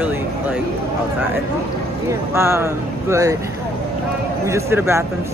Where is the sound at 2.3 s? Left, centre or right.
Centre.